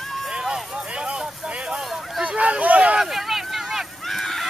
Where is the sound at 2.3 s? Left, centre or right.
Right.